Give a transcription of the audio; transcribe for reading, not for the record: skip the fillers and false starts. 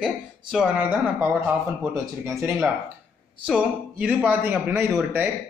So அதனால தான் நான் பவர் ஹாஃப்னு போட்டு வச்சுருக்கேன், சரிங்களா? ஸோ இது பார்த்தீங்க அப்படின்னா இது ஒரு டைப்.